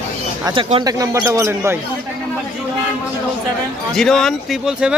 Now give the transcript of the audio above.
আচ্ছা, কন্ট্যাক্ট নাম্বারটা বলেন ভাই। 01777। 01777।